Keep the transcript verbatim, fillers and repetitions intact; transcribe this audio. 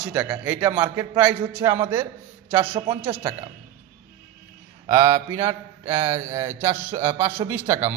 টাকা। এইটা market price হচ্ছে আমাদের চারশো পঞ্চাশ টাকা। পিনাট চারশো পাঁচশো বিশ টাকা।